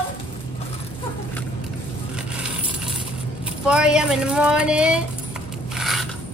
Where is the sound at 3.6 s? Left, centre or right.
Centre.